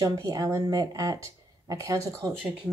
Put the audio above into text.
John P. Allen met at a counterculture